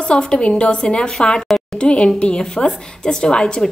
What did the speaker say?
Microsoft വിൻഡോസിന് FAT32 NTFS. Just വായിച്ച്.